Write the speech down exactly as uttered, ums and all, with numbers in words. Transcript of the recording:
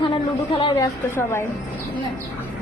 এখানে লুডো খেলায় ব্যস্ত সবাই।